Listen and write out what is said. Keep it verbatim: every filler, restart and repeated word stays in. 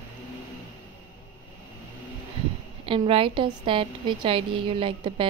And write us that which idea you like the best.